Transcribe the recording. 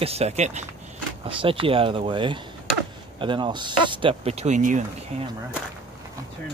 A second. I'll set you out of the way, and then I'll step between you and the camera and turn.